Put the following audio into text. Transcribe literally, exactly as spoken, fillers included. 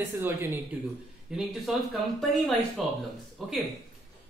This is what you need to do. You need to solve company wise problems. Okay.